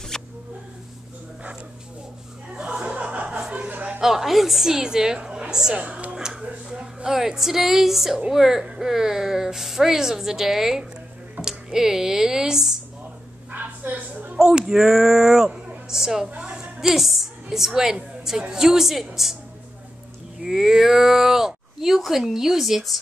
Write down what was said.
Oh, I didn't see you there. So, alright, today's word phrase of the day is, oh yeah. So, this is when to use it. Yeah. You can use it.